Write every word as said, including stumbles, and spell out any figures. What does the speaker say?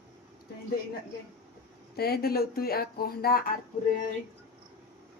ᱛᱮᱦᱮᱧ ᱫᱚ ᱤᱱᱟᱹᱜ ᱜᱮ᱾ ᱛᱮᱦᱮᱧ ᱫᱚᱞᱮ ᱩᱛᱩᱭᱮᱜᱼᱟ ᱠᱚᱦᱰᱟ ᱟᱨ ᱯᱩᱨᱟᱹᱭ।